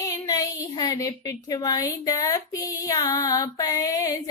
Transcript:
नैहर पिठवाई द पिया।